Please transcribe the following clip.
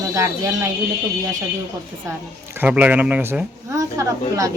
Guardian নাই বলে তো বিয়া শাদিও করতে চায় না। খারাপ লাগে না আপনার কাছে? হ্যাঁ, খারাপ লাগে।